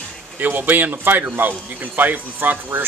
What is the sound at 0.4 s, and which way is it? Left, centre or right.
Speech, right.